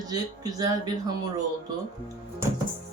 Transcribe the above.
Güzel bir hamur oldu.